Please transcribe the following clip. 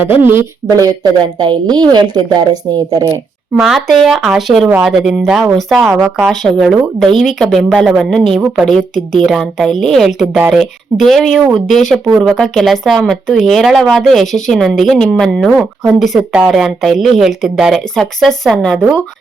ಬೆಳೆಯುತ್ತದೆ ಅಂತ ಇಲ್ಲಿ ಹೇಳ್ತಿದ್ದಾರೆ ಸ್ನೇಹಿತರೆ. ಮಾತೆಯ ಆಶೀರ್ವಾದದಿಂದ ಹೊಸ ಅವಕಾಶಗಳು, ದೈವಿಕ ಬೆಂಬಲವನ್ನು ನೀವು ಪಡೆಯುತ್ತಿದ್ದೀರಾ ಅಂತ ಇಲ್ಲಿ ಹೇಳ್ತಿದ್ದಾರೆ. ದೇವಿಯು ಉದ್ದೇಶಪೂರ್ವಕ ಕೆಲಸ ಮತ್ತು ಹೇರಳವಾದ ಯಶಸ್ಸಿನೊಂದಿಗೆ ನಿಮ್ಮನ್ನು ಹೊಂದಿಸುತ್ತಾರೆ ಅಂತ ಇಲ್ಲಿ ಹೇಳ್ತಿದ್ದಾರೆ. ಸಕ್ಸಸ್ ಅನ್ನೋದು.